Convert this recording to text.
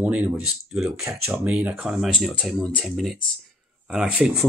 Morning, and we'll just do a little catch-up meeting. I can't imagine it'll take more than 10 minutes. And I think from